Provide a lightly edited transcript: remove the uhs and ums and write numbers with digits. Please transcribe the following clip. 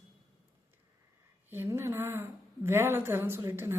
என்னென்னா வேலை தரேன்னு சொல்லிட்டு.